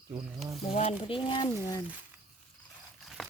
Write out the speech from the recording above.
จูนงาม เมื่อวานพอดีงามเมื่อวาน